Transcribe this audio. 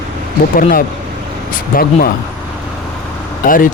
બપોરના ભાગમાં આ રીતે.